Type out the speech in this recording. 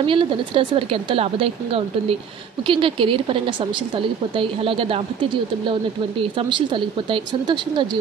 సమయంలో ధనుసు రాశి వారికి ఎంతో లాభదాయకంగా ఉంటుంది. ముఖ్యంగా కెరీర్ పరంగా సమస్యలు తొలగిపోతాయి. అలాగే దాంపత్య జీవితంలో ఉన్నటువంటి సమస్యలు తొలగిపోతాయి. సంతోషంగా.